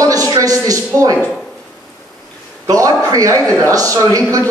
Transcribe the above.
Want to stress this point. God created us so he could